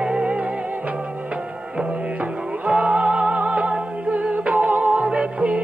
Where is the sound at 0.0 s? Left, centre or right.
Right.